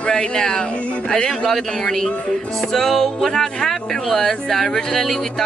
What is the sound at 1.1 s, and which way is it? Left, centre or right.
Speech, centre.